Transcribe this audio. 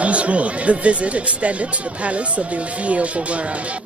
The visit extended to the palace of the Ovie of Oghara.